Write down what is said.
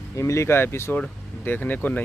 इमली का एपिसोड देखने को नहीं।